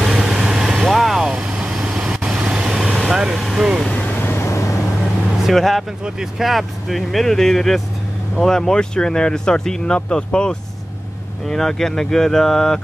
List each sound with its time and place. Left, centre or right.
0.0 s vehicle: centre
2.2 s vehicle: right; by 3.7 s centre
4.0 s vehicle: left
4.3 s vehicle: left
5.5 s speech: centre